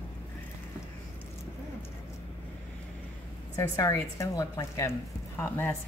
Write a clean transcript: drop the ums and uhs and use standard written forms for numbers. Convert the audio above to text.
So sorry, it's gonna look like a hot mess.